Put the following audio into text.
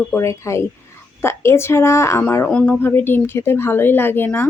করে খাই। তা এছাড়া আমার অন্যভাবে ডিম খেতে ভালোই লাগে না।